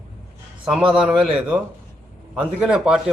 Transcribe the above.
సమాధానమే లేదు. అందుకే నేను పార్టీ.